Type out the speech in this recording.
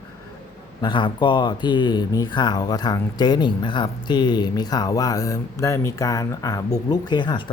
นะครับ ก็ที่มีข่าวกับทางเจ๊หนิงนะครับ ที่มีข่าวว่าได้มีการบุกรุกเคหส